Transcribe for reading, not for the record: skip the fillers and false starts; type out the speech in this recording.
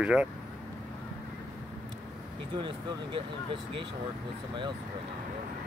Who's that? He's doing his field investigation work with somebody else right now.